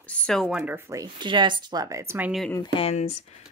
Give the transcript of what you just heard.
so wonderfully. Just love it. It's my Newton Pins.